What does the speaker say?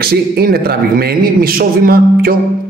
Είναι τραβηγμένη μισό βήμα πιο